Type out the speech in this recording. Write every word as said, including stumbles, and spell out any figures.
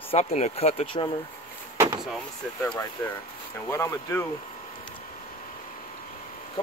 Something to cut the trimmer. So I'm gonna sit there right there. And what I'm gonna do, come